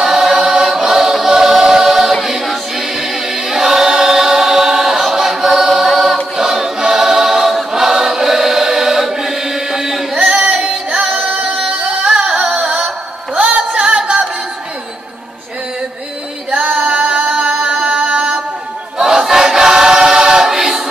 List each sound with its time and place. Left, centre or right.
0.0 s choir: centre
2.4 s choir: centre
3.0 s choir: centre
7.7 s chant: centre
10.4 s music: right
10.7 s music: right
11.2 s music: right
11.5 s music: right
12.5 s music: right
16.8 s music: right
17.3 s chant: right
18.9 s choir: centre